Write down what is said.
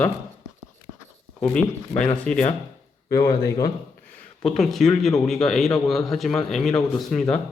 곱이 마이너스 1이야. 외워야 돼, 이건. 보통 기울기로 우리가 A라고 하지만 M이라고도 씁니다.